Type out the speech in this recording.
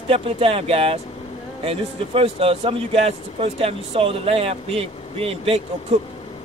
Step at a time, guys. And this is the first, some of you guys, it's the first time you saw the lamb being baked or cooked.